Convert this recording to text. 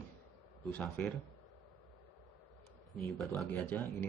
Batu safir. Ini batu akik aja. Ini